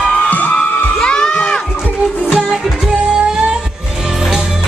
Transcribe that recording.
Yeah! Like a drug.